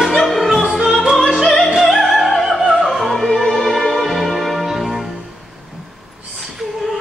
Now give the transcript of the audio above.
Я просто больше не могу. Все.